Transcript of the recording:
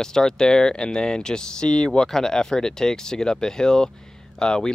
Start there and then just see what kind of effort it takes to get up a hill. We